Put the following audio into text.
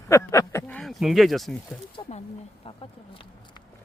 뭉개졌습니다. 진짜 많네. 바깥에 가서.